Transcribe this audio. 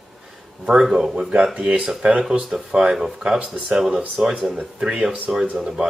Virgo, we've got the Ace of Pentacles, the Five of Cups, the Seven of Swords, and the Three of Swords on the bottom.